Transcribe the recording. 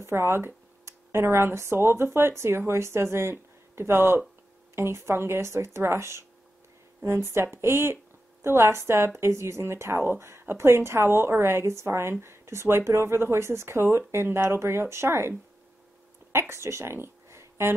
Frog and around the sole of the foot so your horse doesn't develop any fungus or thrush. And then step 8, the last step, is using the towel. A plain towel or rag is fine. Just wipe it over the horse's coat and that'll bring out shine. Extra shiny. And